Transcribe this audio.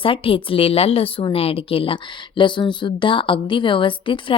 ठेचलेला लसूण ॲड केला. लसूणसुद्धा अगदी व्यवस्थित फ्राय.